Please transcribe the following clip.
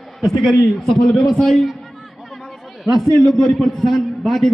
त्यस्तै गरी सफल व्यवसायी, राष्ट्रिय लोकदोहोरी प्रतिष्ठान बाँके।